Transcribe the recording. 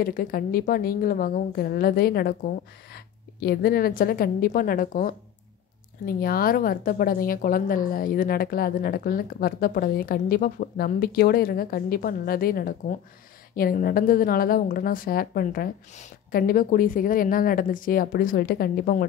இருக்குது. கண்டிப்பாக நீங்களும் வாங்க, உங்களுக்கு நல்லதே நடக்கும். எது நினச்சாலும் கண்டிப்பாக நடக்கும். நீங்கள் யாரும் வருத்தப்படாதீங்க. குழந்த இல்லை, இது நடக்கலை அது நடக்கலைன்னு வருத்தப்படாதீங்க. கண்டிப்பாக நம்பிக்கையோடு இருங்க, கண்டிப்பாக நல்லதே நடக்கும். எனக்கு நடந்ததுனால தான் உங்கள்கிட்ட நான் ஷேர் பண்ணுறேன். கண்டிப்பாக கூடிய சீக்கிரம் என்ன நடந்துச்சு அப்படின்னு சொல்லிட்டு கண்டிப்பாக உங்கள்கிட்ட.